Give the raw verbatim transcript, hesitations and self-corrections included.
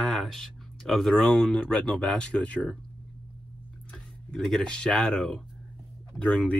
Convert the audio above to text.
Of their own retinal vasculature. They get a shadow during the